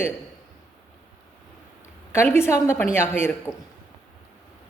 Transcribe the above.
கல்வி சார்ந்த பணியாக இருக்கும்.